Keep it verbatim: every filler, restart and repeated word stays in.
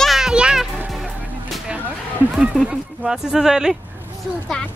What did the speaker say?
Ja, ja. Was ist das, Elli? Super.